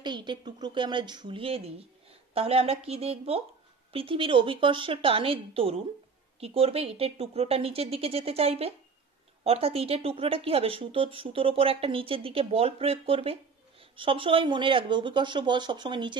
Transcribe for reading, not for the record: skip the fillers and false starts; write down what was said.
একটা ইটের টুকরোকে আমরা ঝুলিয়ে দিই, তাহলে আমরা কি দেখব? পৃথিবীর অভিকর্ষ টানের দরুন কি করবে? ইটের টুকরোটা নিচের দিকে যেতে চাইবে। অর্থাৎ ইটের টুকরোটা কি হবে? সুতোর ওপর একটা নিচের দিকে বল প্রয়োগ করবে। সবসময় মনে রাখবে, অভিকর্ষ বল সবসময় নিচের